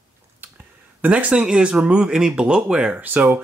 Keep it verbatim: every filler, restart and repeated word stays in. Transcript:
The next thing is remove any bloatware. So